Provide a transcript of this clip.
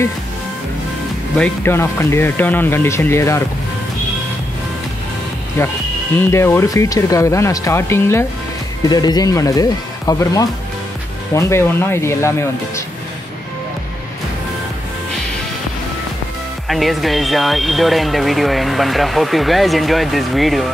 Bike turn on கண்டிஷன்லேயே தான் இருக்கும். யா, இந்த ஒரு ஃபீச்சருக்காக தான் நான் ஸ்டார்டிங்கில் இதை டிசைன் பண்ணது. அப்புறமா ஒன் பை ஒன்னாக இது எல்லாமே வந்துச்சு. And S guys, இதோட இந்த வீடியோ எண்ட் பண்ணுறேன். Hope you guys enjoy this video.